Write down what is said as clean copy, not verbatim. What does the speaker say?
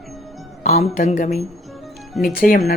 ஆம் தங்கமே, நிச்சயம்.